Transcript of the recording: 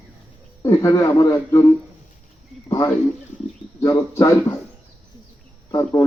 এখানে আমার একজন ভাই, যারা চার ভাই, তার বড়।